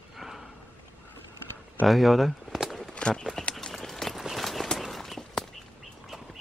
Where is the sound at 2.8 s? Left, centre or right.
Left.